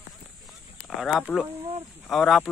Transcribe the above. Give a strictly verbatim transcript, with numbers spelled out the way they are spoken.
और आप लोग और आप।